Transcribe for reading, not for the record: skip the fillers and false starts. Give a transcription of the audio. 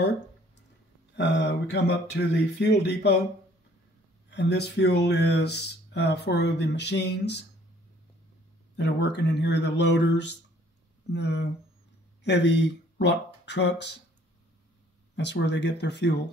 We come up to the fuel depot, and this fuel is for the machines that are working in here, the loaders, the heavy rock trucks. That's where they get their fuel.